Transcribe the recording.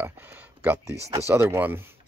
got this other one.